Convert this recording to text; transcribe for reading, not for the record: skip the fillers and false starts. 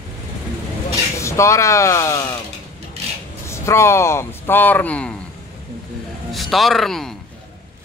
Storm. Storm, storm. Storm.